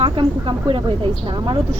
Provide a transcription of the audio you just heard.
আকাম কুকাম কইরা বয়ে থাকিস না, আমারও তো।